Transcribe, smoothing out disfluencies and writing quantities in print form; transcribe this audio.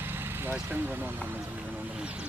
Last time 200 మంది, 230.